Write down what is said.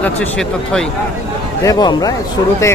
যাচ্ছে সে তথ্যই দেব আমরা। শুরুতে।